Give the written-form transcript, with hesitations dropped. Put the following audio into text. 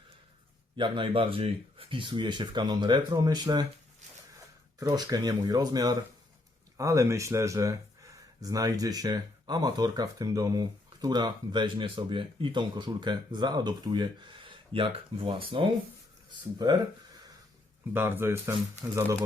Jak najbardziej wpisuje się w kanon retro, myślę. Troszkę nie mój rozmiar, ale myślę, że znajdzie się amatorka w tym domu, która weźmie sobie i tą koszulkę zaadoptuje jak własną. Super. Bardzo jestem zadowolony.